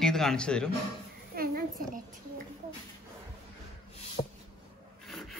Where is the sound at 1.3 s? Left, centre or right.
Right.